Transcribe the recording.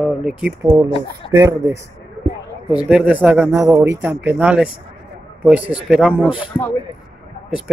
El equipo Los Verdes. Los Verdes ha ganado ahorita en penales. Pues esperamos.